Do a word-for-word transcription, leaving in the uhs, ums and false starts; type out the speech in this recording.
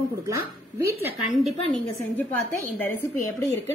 கொடுக்கலாம். வீட்டுல கண்டிப்பா நீங்க செஞ்சு பார்த்து இந்த ரெசிபி எப்படி இருக்கு.